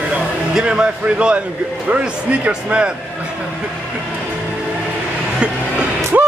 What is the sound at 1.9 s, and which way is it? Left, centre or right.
Speech, right.